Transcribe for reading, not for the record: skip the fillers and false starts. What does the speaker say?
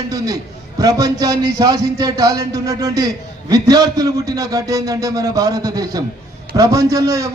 ఉంది. ప్రపంచాన్ని శాసించే టాలెంట్ ఉన్నటువంటి విద్యార్థులు పుట్టిన గడ్డ ఏంటంటే మన భారతదేశం. ప్రపంచంలో.